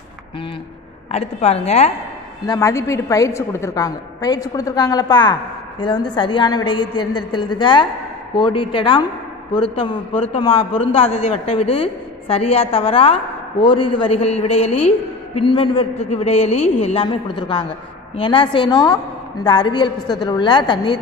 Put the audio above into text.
அடுத்து பாருங்கள், இந்த மதிப்பீடு பயிற்சி கொடுத்துருக்காங்க. பயிற்சி கொடுத்துருக்காங்களப்பா. இதில் வந்து சரியான விடையை தேர்ந்தெடுத்து எழுதுக, கோடிட்டடம், பொருந்தாததை வட்டவிடு, சரியா தவறா, ஓரிரு வரிகளில் விடையளி, பின்வருவற்றுக்கு விடையளி எல்லாமே கொடுத்துருக்காங்க. என்ன செய்யணும்? இந்த அறிவியல் புஸ்தகத்தில் உள்ள தண்ணீர்.